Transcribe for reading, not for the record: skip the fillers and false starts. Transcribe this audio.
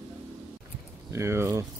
Jo.